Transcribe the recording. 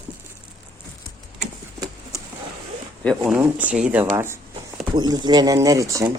Ve onun şeyi de var. Bu ilgilenenler için.